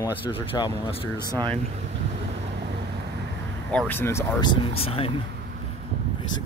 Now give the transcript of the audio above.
Molesters are child molesters sign. Arson is arson sign. Basically.